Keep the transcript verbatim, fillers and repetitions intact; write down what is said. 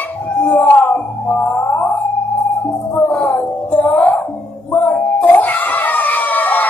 Lama, bete, mete.